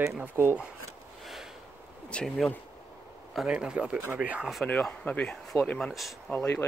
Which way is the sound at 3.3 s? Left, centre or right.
Centre.